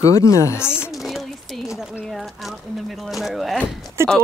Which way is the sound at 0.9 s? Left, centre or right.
Centre.